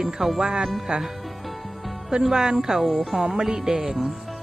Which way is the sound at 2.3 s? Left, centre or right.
Right.